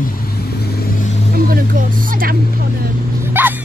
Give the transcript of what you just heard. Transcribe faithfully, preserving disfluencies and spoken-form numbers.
I'm gonna go stamp on her.